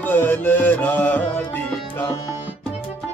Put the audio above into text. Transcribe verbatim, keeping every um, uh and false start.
Radhika.